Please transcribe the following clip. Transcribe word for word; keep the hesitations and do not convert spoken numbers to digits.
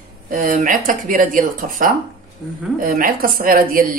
آه، معلقه كبيرة ديال القرفه، آه، معلقه صغيرة ديال.